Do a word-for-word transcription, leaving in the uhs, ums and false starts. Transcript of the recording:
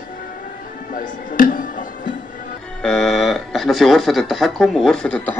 آه، إحنا في غرفة التحكم، وغرفة التحكم.